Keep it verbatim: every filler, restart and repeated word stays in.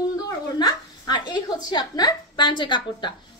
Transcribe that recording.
সুন্দর ওড়না। আর এই হচ্ছে আপনার প্যান্টের কাপড়টা।